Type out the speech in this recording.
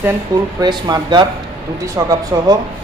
Full fresh mudguard, দুটি সকাপ সহ।